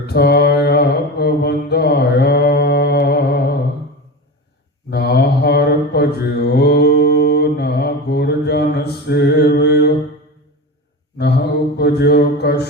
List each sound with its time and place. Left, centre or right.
0.0 s mantra: left
4.9 s mantra: left
11.2 s mantra: left